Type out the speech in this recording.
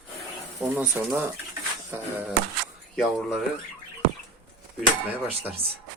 Ondan sonra yavruları üretmeye başlarız.